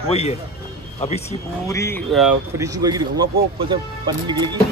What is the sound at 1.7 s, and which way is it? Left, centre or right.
Speech, centre.